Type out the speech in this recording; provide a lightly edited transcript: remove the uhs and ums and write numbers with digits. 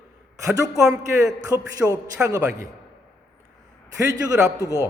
가족과 함께 커피숍 창업하기. 퇴직을 앞두고.